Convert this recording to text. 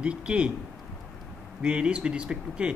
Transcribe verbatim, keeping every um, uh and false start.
The k varies with respect to k.